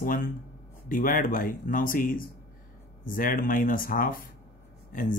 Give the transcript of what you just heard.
1 divided by, now see, z minus half and.